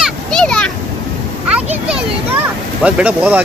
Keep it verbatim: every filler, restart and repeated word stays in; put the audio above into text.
आगे चलिए ना। बस बेटा बहुत आगे।